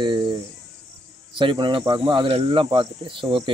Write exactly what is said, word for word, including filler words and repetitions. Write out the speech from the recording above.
சரி பண்ணணும்னு பார்க்கும்போது அதில் எல்லாம் பார்த்துட்டு ஸோ ஓகே.